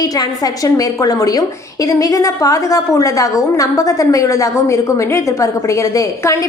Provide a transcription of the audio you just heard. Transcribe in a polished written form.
Transaction மேற்கொள்ள முடியும். இது மிகுந்த பாதுகாப்பு உள்ளதாகவும் நம்பகத்தன்மையுள்ளதாகவும் இருக்கும் என்று எதிர்பார்க்கப்படுகிறது. கண்டிப்பாக.